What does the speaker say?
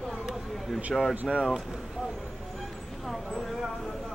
You're in charge now.